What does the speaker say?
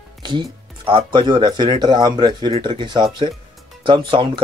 कि आपका जो रेफ्रिजरेटर आम रेफ्रिजरेटर के हिसाब से कम साउंड।